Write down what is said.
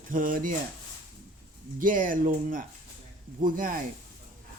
เธอเนี่ย แย่ลงอ่ะ พูดง่าย